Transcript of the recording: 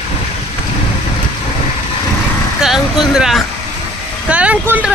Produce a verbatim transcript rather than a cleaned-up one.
Karangkundra. Karangkundra.